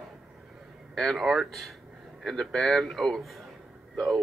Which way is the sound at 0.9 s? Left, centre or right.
Centre.